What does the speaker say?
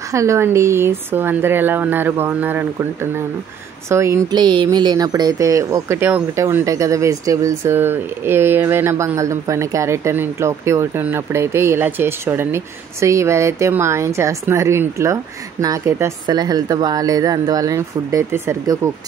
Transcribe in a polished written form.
Hello అండి. So అందరు ఎలా ఉన్నారు? బాగున్నారు అనుకుంటున్నాను. సో ఇంట్లో ఏమీ లేనప్పుడైతే ఒకటే ఒకటే ఉంటాయి కదా వెజిటేబుల్స్, ఏవైనా బంగాళదుంప అయినా క్యారెట్ అని ఇంట్లో ఒకటి ఒకటి ఉన్నప్పుడైతే ఇలా చేసి చూడండి. సో ఇవైతే మా ఆయన చేస్తున్నారు ఇంట్లో. నాకైతే అస్సలు హెల్త్ బాగాలేదు, అందువల్ల నేను ఫుడ్ అయితే సరిగ్గా కుక్